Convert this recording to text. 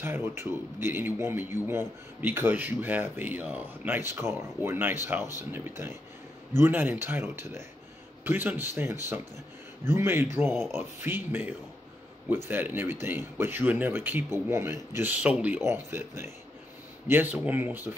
Entitled to get any woman you want because you have a nice car or a nice house and everything. You're not entitled to that. Please understand something. You may draw a female with that and everything, but you will never keep a woman just solely off that thing. Yes, a woman wants to